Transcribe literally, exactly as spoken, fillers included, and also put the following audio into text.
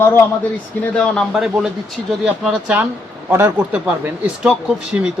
আবারও আমাদের স্ক্রিনে দেওয়া নাম্বারে বলে দিচ্ছি, যদি আপনারা চান অর্ডার করতে পারবেন। স্টক খুব সীমিত।